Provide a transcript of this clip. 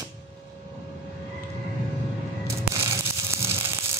(no speech)